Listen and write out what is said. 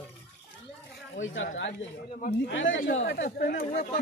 ओहि हिसाब से आबि जइयौ। निकलै छै पहिने।